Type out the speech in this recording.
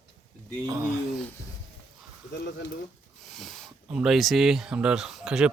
আমরা আইছি, আমরা কাশ্যপ।